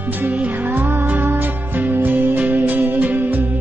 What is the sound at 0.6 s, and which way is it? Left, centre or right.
Music, right.